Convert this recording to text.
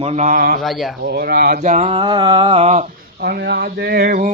રાજા. ઓ રાજા, અને આજે હું.